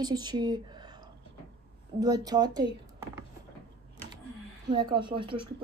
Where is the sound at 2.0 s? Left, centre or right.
Centre.